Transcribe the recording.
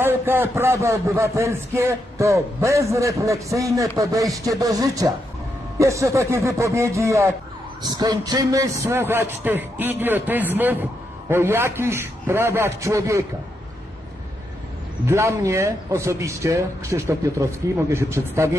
Walka o prawa obywatelskie to bezrefleksyjne podejście do życia. Jeszcze takie wypowiedzi jak: skończymy słuchać tych idiotyzmów o jakichś prawach człowieka. Dla mnie osobiście, Krzysztof Piotrowski, mogę się przedstawić.